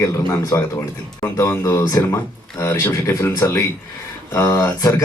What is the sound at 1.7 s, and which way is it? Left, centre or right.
A man's voice, left.